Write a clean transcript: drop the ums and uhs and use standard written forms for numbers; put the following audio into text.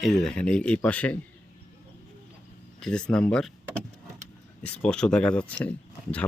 এই যে দেখেন, এই পাশে চেসিস নাম্বার স্পষ্ট দেখা যাচ্ছে।